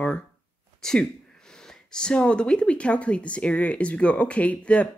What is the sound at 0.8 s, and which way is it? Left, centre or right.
Speech, centre.